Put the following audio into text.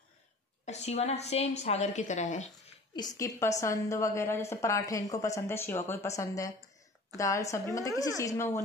शिवा ना सेम सागर की तरह है, इसकी पसंद वगैरह, जैसे पराठे इनको पसंद है, शिवा को भी पसंद है, दाल सब्जी, मतलब किसी चीज़ में वो।